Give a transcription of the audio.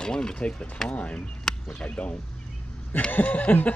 I wanted to take the time, which I don't.